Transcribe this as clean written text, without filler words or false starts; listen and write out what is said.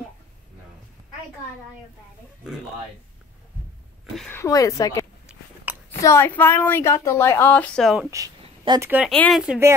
No. I got on your bed. You lied. Wait a second. So I finally got the light off, so that's good. And it's very